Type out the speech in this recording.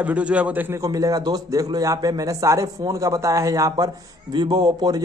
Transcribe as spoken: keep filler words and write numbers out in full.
Video जो है वो देखने को मिलेगा दोस्त। देख लो यहाँ पे मैंने सारे फोन का बताया है, यहाँ पर वीवो, ओप्पो।